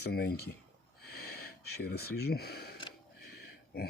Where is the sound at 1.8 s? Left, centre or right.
Left.